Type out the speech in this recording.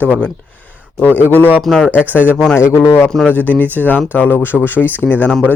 পারবেন। তো এগুলো আপনার এক সাইজের পোনা, এগুলো আপনারা যদি নিতে চান তাহলে অবশ্যই অবশ্যই স্ক্রিনে দেওয়া নাম্বারে।